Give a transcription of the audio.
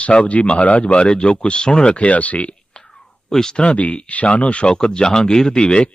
صاحب جی مہاراج بارے جو کجھ سن رکھیا سی، اوہ اس طرح دی شان و شوکت جہانگیر دی ویکھ۔